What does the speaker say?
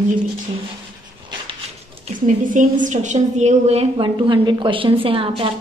ये देखिए, इसमें भी सेम इंस्ट्रक्शंस दिए हुए हैं, 1 to 100 questions हैं यहाँ पे। आप।